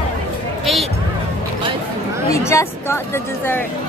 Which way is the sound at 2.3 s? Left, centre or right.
Centre.